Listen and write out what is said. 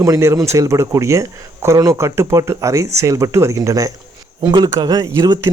மணி நேரமும் செயல்படக்கூடிய கொரோனா கட்டுப்பாட்டு அறை செயல்பட்டு வருகின்றன. உங்களுக்காக 24.